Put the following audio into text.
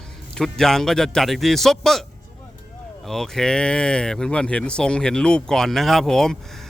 ชุดยางก็จะจัดอีกทีซุปเปอร์ โอเค เพื่อนๆเห็นทรงเห็นรูปก่อนนะครับผม